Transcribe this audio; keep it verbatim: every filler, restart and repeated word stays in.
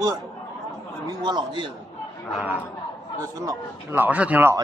不是，民国老戒指。啊，这纯老。老是挺老。